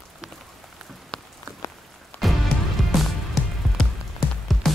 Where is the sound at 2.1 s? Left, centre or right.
Left.